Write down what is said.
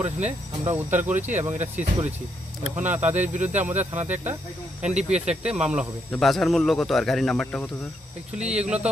অপারেশনে আমরা উদ্ধার করেছি এবং এটা সিজ করেছি। এখন তাদের বিরুদ্ধে আমাদের থানাতে একটা এনডিপিএস অ্যাক্টে মামলা হবে। বাজার মূল্য কত আর গাড়ির নাম্বারটা কত স্যার? অ্যাকচুয়ালি এগুলো তো।